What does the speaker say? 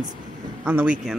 On the weekend.